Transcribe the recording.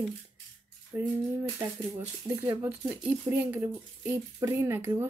Πριν ή μετά ακριβώς. Δεν ξέρω πότε ή πριν ακριβώς.